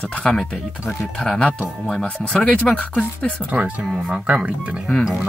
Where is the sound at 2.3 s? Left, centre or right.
Left.